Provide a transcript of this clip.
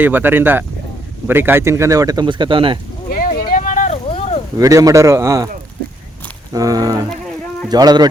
ಬತ್ತಾರಿಂದ ಬರೀ ಕಾಯಿ ತಿನ್ಕಂಡೆ ಹೊಟ್ಟೆ ತುಂಬಿಸ್ಕೊತಾವನೆ. ವಿಡಿಯೋ ಮಾಡೋರು. ಹಾಂ ಹಾಂ, ಜೋಳದ ರೊಟ್ಟಿ.